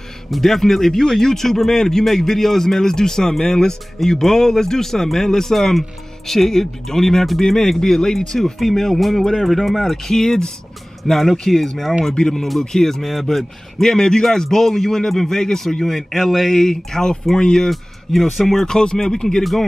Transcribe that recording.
We definitely, if you a YouTuber, man, if you make videos, man, let's do something, man. And you bowl, let's do something, man. Let's, shit, it don't even have to be a man. It could be a lady too, a female, woman, whatever. It don't matter. Kids. Nah, no kids, man. I don't want to beat up on no little kids, man. But yeah, man, if you guys bowl and you end up in Vegas or you in LA, California, you know, somewhere close, man, we can get it going.